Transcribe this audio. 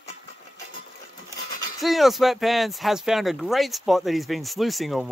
Senor Sweatpants has found a great spot that he's been sluicing all